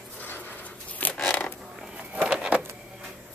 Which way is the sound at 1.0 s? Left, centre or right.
Left.